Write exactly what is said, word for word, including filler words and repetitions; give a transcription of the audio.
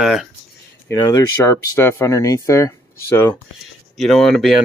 Uh, you know, there's sharp stuff underneath there, so you don't want to be